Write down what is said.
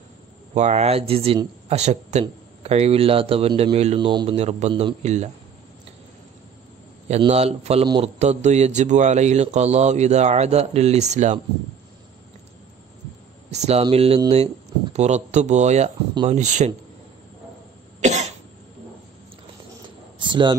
വആജിസിൻ അശക്തൻ, കഴിവില്ലാത്തവന്റെ മേലും നോമ്പ് നിർബന്ധം ഇല്ല. എന്നാൽ ഫൽ മുർത്തദ്ദു യജിബു അലൈഹിൽ ഖളാഉ ഇദാ അദ ലിൽ ഇസ്ലാം, ഇസ്ലാമിൽ നിന്ന് പുറത്തു പോയ മനുഷ്യൻ ഇസ്ലാമിൽ